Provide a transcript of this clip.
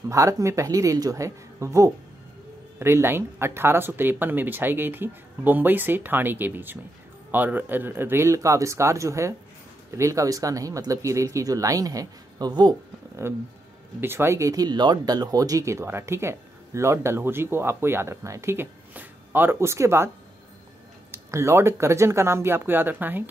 भारत में पहली रेल जो है वो रेल लाइन 1853 में बिछाई गई थी मुंबई से ठाणे के बीच में। और रेल का आविष्कार जो है, रेल का आविष्कार नहीं मतलब कि रेल की जो लाइन है वो बिछवाई गई थी लॉर्ड डलहौजी के द्वारा, ठीक है। लॉर्ड डलहौजी को आपको याद रखना है, ठीक है। और उसके बाद लॉर्ड कर्जन का नाम भी आपको याद रखना है।